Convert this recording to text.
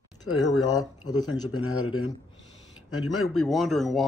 Okay, here we are. Other things have been added in. And you may be wondering why.